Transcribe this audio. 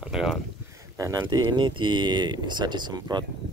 Kawan. Nah, nanti ini bisa disemprot.